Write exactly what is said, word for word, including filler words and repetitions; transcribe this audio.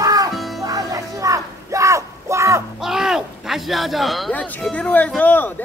와, 야, 씨발! 야! 와! 아! 다시 하자. 내가 제대로 해서.